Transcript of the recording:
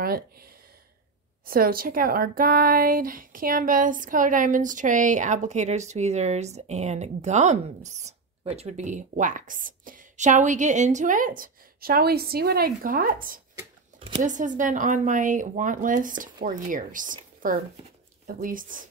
So check out our guide, canvas, color diamonds, tray, applicators, tweezers, and gums, which would be wax. Shall we get into it? Shall we see what I got? This has been on my want list for years, for at least